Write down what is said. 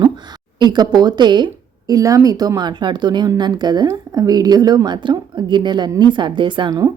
ఇకపోతే ఇలా మీతో మాట్లాడుతూనే ఉన్నాను కదా, వీడియోలో మాత్రం గిన్నెలన్నీ సర్దేశాను.